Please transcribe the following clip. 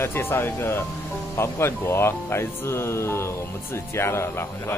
要介绍一个皇冠果，来自我们自己家的老皇冠。